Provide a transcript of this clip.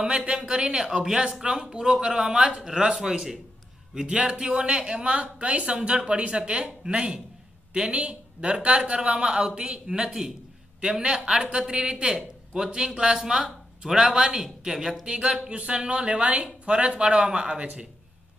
ગમે તેમ કરીને અભ્યાસક્રમ પૂરો કરવામાં જ રસ હોય છે. વિદ્યાર્થીઓને એમાં કંઈ સમજણ પડી શકે નહીં, તેની દરકાર કરવામાં આવતી નથી. તેમને આડકતરી રીતે કોચિંગ ક્લાસમાં જોડાવાની કે વ્યક્તિગત ટ્યુશનો લેવાની ફરજ પાડવામાં આવે છે.